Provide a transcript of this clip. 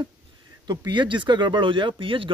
तो पीएच जिसका गड़बड़ हो जाए, पीएच।